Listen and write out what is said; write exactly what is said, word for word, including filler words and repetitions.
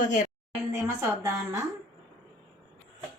ఒక ఇరవై అయిందేమో చూద్దామమ్మా.